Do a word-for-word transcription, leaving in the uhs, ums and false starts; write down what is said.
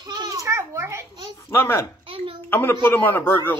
Can you try a Warhead? Not bad. I'm gonna put them on a burger.